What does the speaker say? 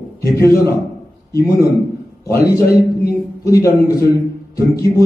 대표자나 임원은 관리자일 뿐이라는 것을 등기부.